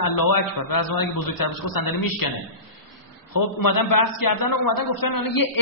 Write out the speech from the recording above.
الله اکبر. بعضی اگه بزرگتر باشه خب صندلی می‌شکنه. خب اومدن بحث کردن و اومدن گفتن حالا یه.